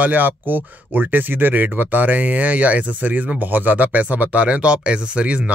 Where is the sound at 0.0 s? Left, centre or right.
Right.